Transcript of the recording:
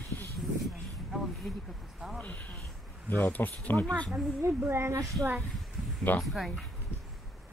А вон, гляди, как устала. Да, там что-то написано. Мама, там грибы я нашла. Да. Пускай.